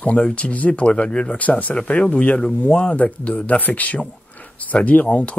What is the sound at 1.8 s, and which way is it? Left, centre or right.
Speech, left.